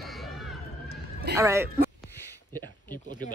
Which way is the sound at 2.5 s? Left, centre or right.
Centre.